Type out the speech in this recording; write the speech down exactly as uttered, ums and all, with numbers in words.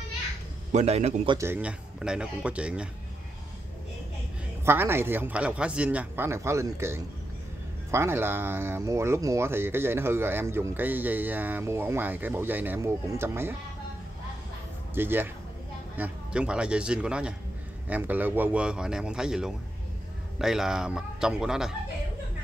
Bên đây nó cũng có chuyện nha, bên đây nó cũng có chuyện nha. Khóa này thì không phải là khóa zin nha, khóa này khóa linh kiện. Khóa này là mua lúc mua thì cái dây nó hư rồi, em dùng cái dây mua ở ngoài, cái bộ dây này em mua cũng trăm mấy á, dây da nha, chứ không phải là dây zin của nó nha. Em còn lơ quơ quơ hồi anh em không thấy gì luôn á. Đây là mặt trong của nó đây.